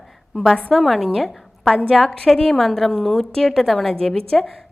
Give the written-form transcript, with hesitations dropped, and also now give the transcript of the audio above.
ഭസ്മമണിഞ്ഞ് പഞ്ചാക്ഷരി മന്ത്രം 108 തവണ ജപിച്ച്.